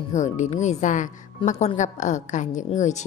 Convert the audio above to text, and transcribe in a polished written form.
Hưởng đến người già mà còn gặp ở cả những người trẻ.